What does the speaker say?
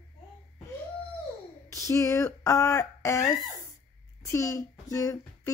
Q, R, S, T, U, V.